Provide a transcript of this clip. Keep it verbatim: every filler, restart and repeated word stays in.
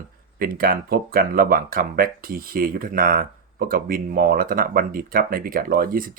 เป็นการพบกันระหว่างคัมแบ็กทีเคยุทธนาพบกับวินมอรัตนบัณฑิตครับในพิกัด ร้อยยี่สิบ